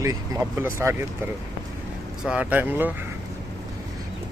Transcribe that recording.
మబ్బులో start చేస్తారు. So ఆ టైంలో.